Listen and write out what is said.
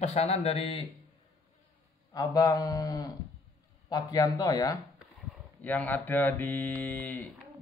Pesanan dari Abang Pakianto ya, yang ada di